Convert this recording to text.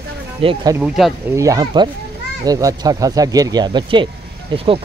एक खरबूजा यहाँ पर अच्छा खासा गिर गया। बच्चे इसको।